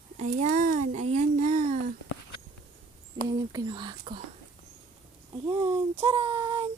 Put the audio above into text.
Ayan, ayan na. Ayan yung kinuha ko. Ayan, charan!